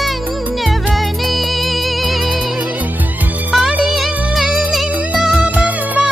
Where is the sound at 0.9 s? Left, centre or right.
Centre.